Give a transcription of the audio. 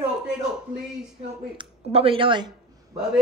Please help me. Bobby đâu rồi? Bobby.